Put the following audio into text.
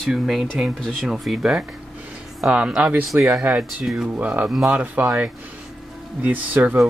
To maintain positional feedback. Obviously I had to modify this servo.